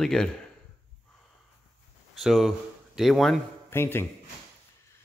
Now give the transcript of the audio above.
Good. So day one, painting.